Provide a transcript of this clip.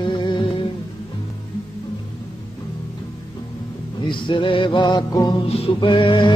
Y se le va con su pena.